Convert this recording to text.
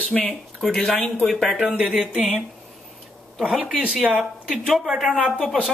इसमें कोई डिज़ाइन, कोई पैटर्न दे देते हैं। तो हल्की सी आप जो पैटर्न आपको पसंद।